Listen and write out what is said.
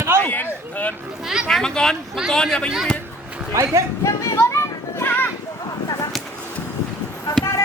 ใจเย็นเทิร์น มังกรมังกรอย่าไปยุ่ง ไปเข้ม